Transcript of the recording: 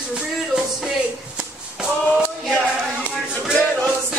A riddle snake. Oh yeah, he's a riddle snake.